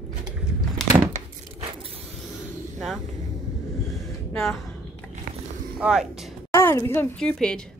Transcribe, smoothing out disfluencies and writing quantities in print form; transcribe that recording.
Nah. Nah. Alright. And because I'm stupid,